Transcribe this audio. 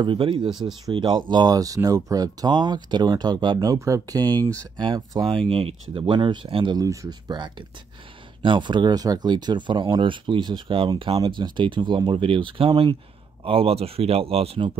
Everybody, this is Street Outlaws No Prep Talk. Today we're going to talk about No Prep Kings at Flying H, the winners and the losers bracket. Now, for the directly to the photo owners, please subscribe and comment and stay tuned for a lot more videos coming all about the Street Outlaws No Prep.